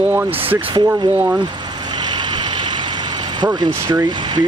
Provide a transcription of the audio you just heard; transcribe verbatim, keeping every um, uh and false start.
One six four one Perkins Street.